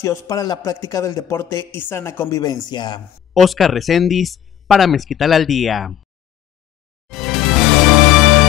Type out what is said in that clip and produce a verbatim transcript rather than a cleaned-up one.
Para la práctica del deporte y sana convivencia. Oscar Reséndiz, para Mezquital al Día.